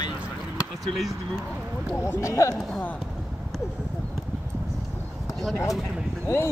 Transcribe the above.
I was too lazy to move.